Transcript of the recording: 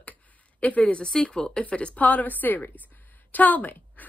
If it is a sequel, if it is part of a series, tell me.